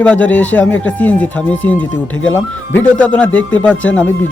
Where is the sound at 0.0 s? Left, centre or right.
Centre.